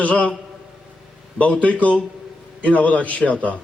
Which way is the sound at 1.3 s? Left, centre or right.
Left.